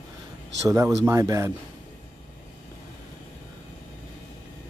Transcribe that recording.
So that was my bad.